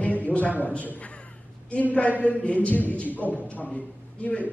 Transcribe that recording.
天游山玩水，应该跟年轻人一起共同创业，因为。